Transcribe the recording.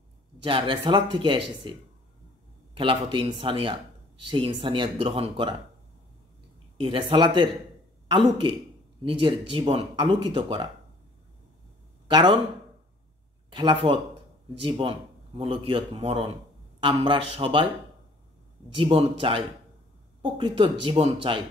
যা রেসালাত থেকে এসেছে, খেলাফতে ইনসানিয়াত, সেই ইনসানিয়াত গ্রহণ করা, এই রেসালাতের আলোকে নিজের জীবন আলোকিত করা। কারণ খেলাফত জীবন, মুলুকিয়ত মরণ। আমরা সবাই জীবন চাই, প্রকৃত জীবন চাই।